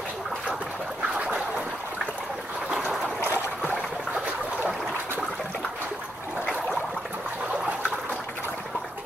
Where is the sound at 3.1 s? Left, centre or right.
Left.